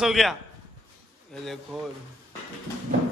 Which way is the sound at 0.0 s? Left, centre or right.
Centre.